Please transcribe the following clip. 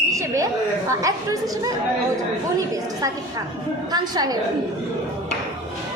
হিসেবে, অ্যাক্ট্রেস হিসেবে উনি বেস্ট, সাকিব খান, খান সাহেব।